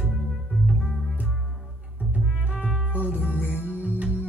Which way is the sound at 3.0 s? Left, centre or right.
Right.